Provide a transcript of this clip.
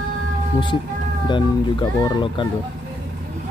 Musik dan juga power lokal lur.